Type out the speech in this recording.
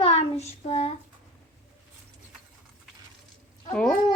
Varmış bu. Oo.